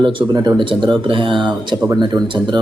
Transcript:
చూపినటువంటి చంద్రగ్రహ చెప్పబడినటువంటి చంద్ర.